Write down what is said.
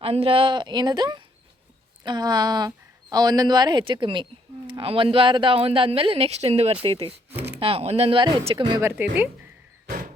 ಅಂದ್ರೆ ಏನದು, ಒಂದೊಂದು ವಾರ ಹೆಚ್ಚು ಕಮ್ಮಿ. ಒಂದು ವಾರದ ಒಂದಾದ್ಮೇಲೆ ನೆಕ್ಸ್ಟ್ ಇಂದು ಬರ್ತೈತಿ. ಹಾಂ, ಒಂದೊಂದು ವಾರ ಹೆಚ್ಚು ಕಮ್ಮಿ ಬರ್ತೈತಿ.